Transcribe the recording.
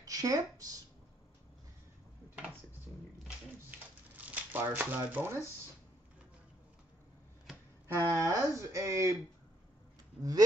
Champs. 15, 16 UD Champs. Firefly bonus. Has a